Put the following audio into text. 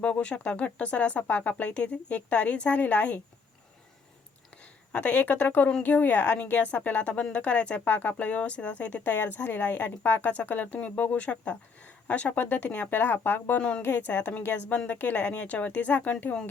बघू शकता, घट्टसर असा पाक आपला इथे एक तारी झालेला आहे. आता एकत्र करून घेऊया आणि गॅस आपल्याला आता बंद करायचा आहे. पाक आपला व्यवस्थित असा इथे तयार झालेला आहे आणि पाकाचा कलर तुम्ही बघू शकता. अशा पद्धतीने आपल्याला हा पाक बनवून घ्यायचा आहे. आता मी गॅस बंद केला आहे आणि याच्यावरती झाकण ठेवून.